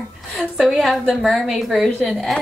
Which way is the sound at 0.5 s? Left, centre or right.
Centre.